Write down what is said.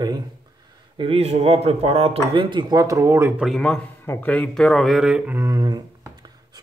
Il riso va preparato 24 ore prima, ok, per avere.